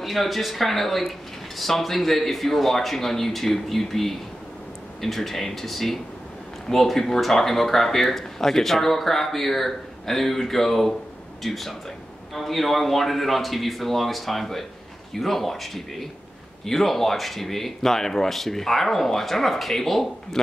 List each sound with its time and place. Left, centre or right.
0.0 s speech: centre